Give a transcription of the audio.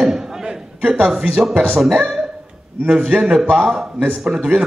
Que ta vision personnelle ne vienne pas, n'est-ce pas, ne devienne